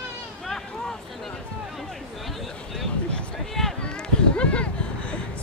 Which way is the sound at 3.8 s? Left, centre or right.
Left.